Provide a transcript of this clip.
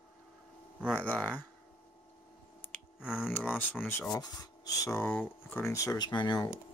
right there, and the last one is off. So according to service manual,